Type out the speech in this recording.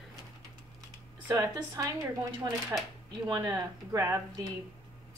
So at this time, you're going to want to grab the